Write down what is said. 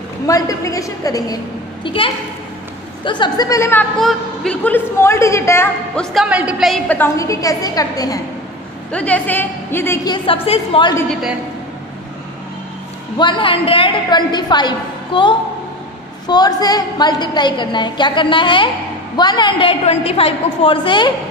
Multiplication करेंगे। ठीक है, तो सबसे पहले मैं आपको बिल्कुल स्मॉल डिजिट है उसका मल्टीप्लाई बताऊंगी कि कैसे करते हैं। तो जैसे ये देखिए, सबसे स्मॉल डिजिट है 125 को 4 से मल्टीप्लाई करना है। क्या करना है? 125 को 4 से।